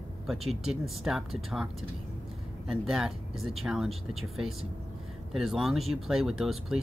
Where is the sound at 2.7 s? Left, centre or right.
Centre.